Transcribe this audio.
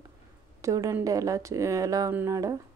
చూడండి ఎలా ఉన్నాడో.